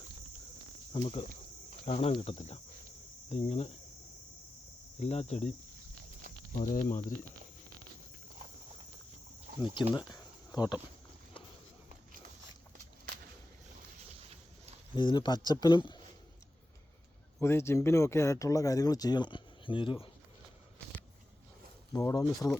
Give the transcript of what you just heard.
നമുക്ക് കാണാൻ കിട്ടത്തില്ല. ഇതിങ്ങനെ എല്ലാ ചെടിയും ഒരേമാതിരി നിൽക്കുന്ന തോട്ടം. ഇതിന് പച്ചപ്പിനും പുതിയ ചിമ്പിനുമൊക്കെ ആയിട്ടുള്ള കാര്യങ്ങൾ ചെയ്യണം. ഇനിയൊരു ബോഡോ മിശ്രിതം.